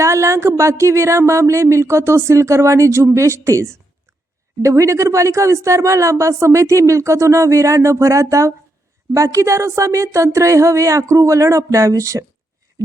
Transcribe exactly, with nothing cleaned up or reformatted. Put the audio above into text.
લાલ આંખ, બાકી વેરા મામલે મિલકતો સીલ કરવાની ઝુંબેશ તેજ. ડભોઈ નગરપાલિકા વિસ્તારમાં લાંબા સમયથી મિલકતોના વેરા ન ભરાતા બાકીદારો સામે તંત્રએ હવે આકરું વલણ અપનાવ્યું છે.